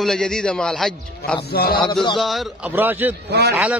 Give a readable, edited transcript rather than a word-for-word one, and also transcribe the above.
جولة جديدة مع الحج عبد الظاهر أبو راشد على.